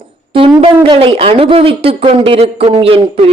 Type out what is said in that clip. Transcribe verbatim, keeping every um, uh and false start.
துன்பங்களை அனுபவித்துக் கொண்டிருக்கும் என்.